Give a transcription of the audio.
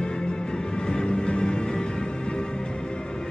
(no speech)